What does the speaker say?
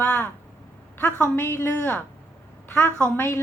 ว่า ถ้าเขาไม่เลือก ถ้าเขาไม่